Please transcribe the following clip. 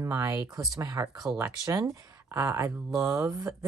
My Close to My Heart collection. I love the